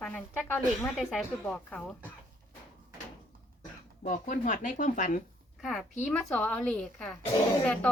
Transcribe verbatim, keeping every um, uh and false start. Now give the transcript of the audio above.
ปานนั้นจักเอาเลขมาแต่ไสไปบอกเขา บอกคนหอดในความฝัน ค่ะผีมาสอเอาเลขค่ะแต่ต